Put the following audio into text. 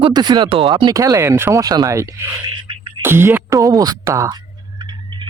করতেছি না তো, আপনি খেলেন, সমস্যা নাই। কি একটা অবস্থা।